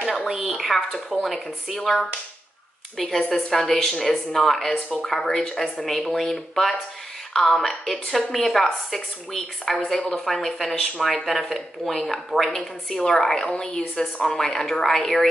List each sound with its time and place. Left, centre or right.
0.5 s speech: centre
3.0 s a woman's voice: centre
9.9 s speech: left
10.2 s a woman's voice: centre